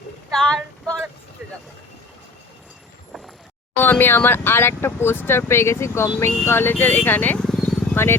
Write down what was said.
তারপর আমি শুতে যাবো। আমি আমার আর একটা পোস্টার পেয়ে গেছি গভর্নমেন্ট কলেজের এখানে, মানে।